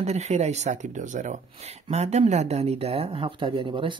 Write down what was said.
دەری خێرایی ساتی بدۆزەرەوە. مادەم لادانی دایە ها قوتابیانی بەڕێز.